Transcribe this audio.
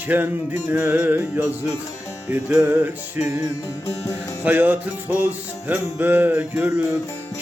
Kendine yazık edersin. Hayatı toz pembe görüp.